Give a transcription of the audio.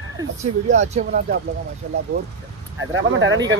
अच्छे वीडियो अच्छे बनाते हैं आप लोग माशाल्लाह बहुत। हैदराबाद में टैलेंट की कमी।